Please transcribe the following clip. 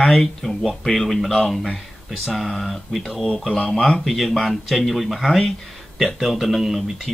កវាស់ពេលវិញម្ដងណាដោយសារវីដេអូកន្លងមកគឺយើងបានចេញរួចមកហើយតាក់ទងទៅនឹងវិធី។